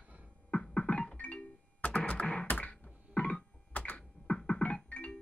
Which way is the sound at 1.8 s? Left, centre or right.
Left.